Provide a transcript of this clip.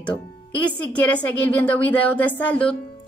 Y si quieres seguir viendo videos de salud,